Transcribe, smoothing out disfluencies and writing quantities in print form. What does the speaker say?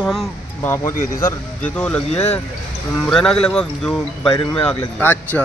हम वहाँ पहुँच गए थे सर, ये तो लगी है मुरैना के लगभग जो वायरिंग में आग लगी है। अच्छा।